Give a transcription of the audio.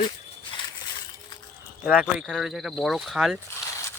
দেখো এখানে রয়েছে একটা বড় খাল।